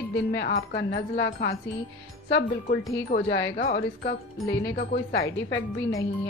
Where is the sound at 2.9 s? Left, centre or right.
Left.